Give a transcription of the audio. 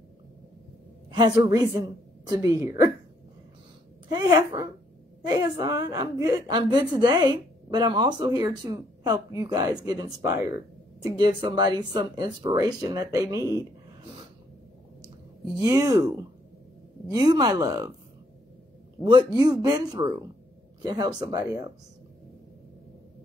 Has a reason to be here. Hey, Ephraim. Hey, Hassan. I'm good. I'm good today, but I'm also here to help you guys get inspired, to give somebody some inspiration that they need. You, my love, what you've been through can help somebody else.